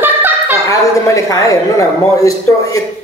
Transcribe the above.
आज चाहिँ मैले खाएँ, हेर्नु न, म यस्तो।